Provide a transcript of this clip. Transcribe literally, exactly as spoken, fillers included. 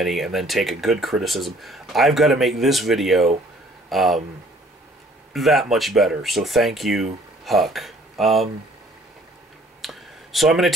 And then take a good criticism. I've got to make this video um, that much better. So thank you, Huck. Um, so I'm going to